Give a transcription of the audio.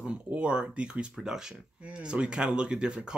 Or decreased production. So we kind of look at different